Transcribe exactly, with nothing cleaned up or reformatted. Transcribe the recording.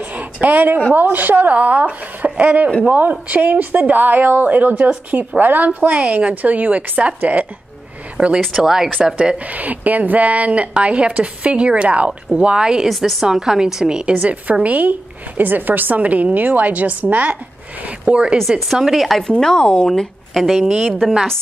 And it won't shut off, and it won't change the dial. It'll just keep right on playing until you accept it, or at least till I accept it. And then I have to figure it out. Why is this song coming to me? Is it for me? Is it for somebody new I just met? Or is it somebody I've known and they need the message?